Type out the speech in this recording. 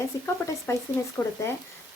ಸಿಕ್ಕಾಪಟ್ಟೆ ಸ್ಪೈಸಿನೆಸ್ ಕೊಡುತ್ತೆ.